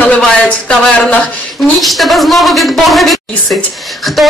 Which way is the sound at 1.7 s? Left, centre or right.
Centre.